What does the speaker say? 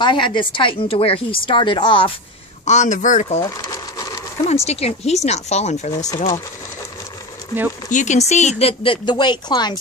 I had this tightened to where he started off on the vertical. Come on, stick your... He's not falling for this at all. Nope. You can see that the weight climbs.